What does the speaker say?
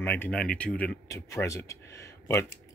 1992 to present. But